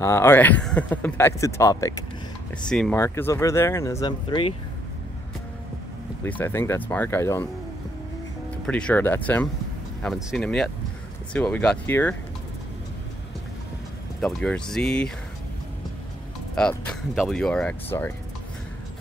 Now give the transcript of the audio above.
All right, back to topic. I see Mark is over there in his M3. At least I think that's Mark. I'm pretty sure that's him. Haven't seen him yet. Let's see what we got here. WRZ. WRX, sorry.